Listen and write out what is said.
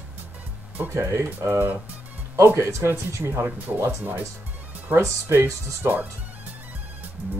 Okay, okay, it's gonna teach me how to control. That's nice. Press space to start.